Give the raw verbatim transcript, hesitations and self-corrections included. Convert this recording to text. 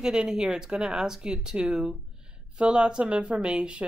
Get in here, it's gonna ask you to fill out some information.